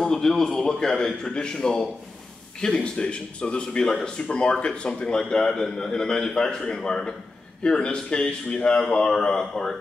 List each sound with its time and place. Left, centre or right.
0.0 s a man's voice: centre